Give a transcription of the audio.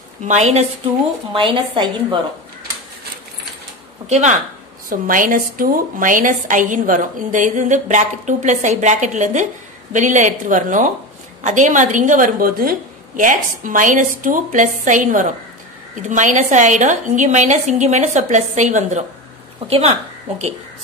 Minus 2 minus ஐன்னு வரும். ஓகேவா? So minus 2 minus ஐன்னு வரும். இந்த இது வந்து பிராக்கெட் 2 பிளஸ் ஐ பிராக்கெட்ல இருந்து வெளியில எடுத்துட்டு வரணும். அதே மாதிரி இங்க வரும்போது X minus 2 plus ஐன்னு வரும். இது மைனஸ் ஆயிடும், இங்கேயும் மைனஸ் இங்கேயும் minus, plus ஐ வந்துடும். ஓகேவா? ஓகே.